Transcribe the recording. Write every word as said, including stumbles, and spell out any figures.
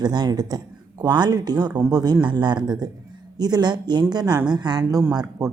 தான் எடுத்தேன். குவாலிட்டியும் ரொம்பவே நல்லா இருந்தது. இதில் எங்கே நான் ஹேண்ட்லூம் மார்க் போட்டு.